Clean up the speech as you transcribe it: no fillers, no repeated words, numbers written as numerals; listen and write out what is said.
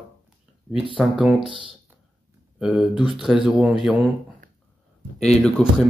8,50, 12-13 euros environ. Et le coffret.